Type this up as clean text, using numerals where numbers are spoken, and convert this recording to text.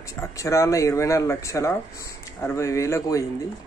అక్షరాల 24,60,000కు పోయింది.